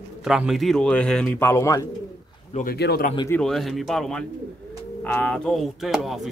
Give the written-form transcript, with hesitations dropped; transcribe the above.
Transmitiros desde mi palomar, lo que quiero transmitiros desde mi palomar a todos ustedes los aficionados.